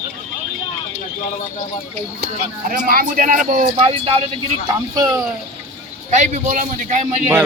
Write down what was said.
अरे मागू देणार भाऊ, 22 दावले तर गिरी थांबत. काही बी बोला म्हणजे काय मजा.